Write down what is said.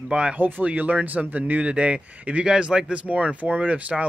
By. Hopefully you learned something new today. If you guys like this more informative style